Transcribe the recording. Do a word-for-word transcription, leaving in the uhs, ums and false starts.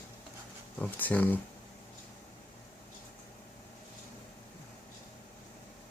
Opcjami.